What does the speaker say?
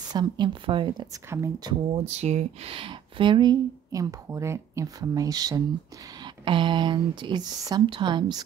Some info that's coming towards you, very important information, and it sometimes